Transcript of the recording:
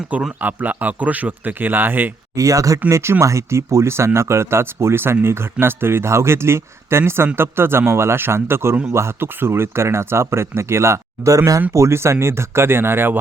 करून आपला आक्रोश व्यक्त केला आहे. या घटनेची माहिती पोलिसांना कळताच पोलिसांनी घटनास्थळी धाव घेतली. त्यांनी संतप्त जमावाला शांत करून वाहतूक सुरळीत करण्याचा प्रयत्न केला. दरम्यान पोलिसांनी धक्का देणाऱ्या.